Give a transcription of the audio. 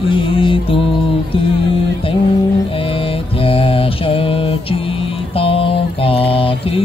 Tu tư tính e thia sơ chi to có.